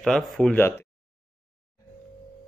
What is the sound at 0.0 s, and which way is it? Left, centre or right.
Speech, centre.